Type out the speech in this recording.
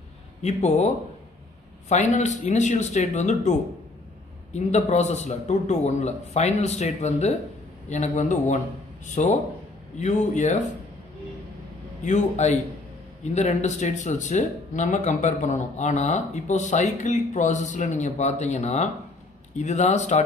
இப்போது final initial state வந்து 2. இந்த ப்ராசஸில் 2 to 1ல் ஃபைனல் ஸ்டேட் வந்து எனக்கு வந்து 1. So UF UI இந்த ரெண்டு ஸ்டேட்ஸ் வச்சு நம்ம கம்பேர் பண்ணணும். ஆனால் இப்போ சைக்கிள் ப்ராசஸில் நீங்கள் பார்த்தீங்கன்னா இதுதான் ஸ்டார்ட்.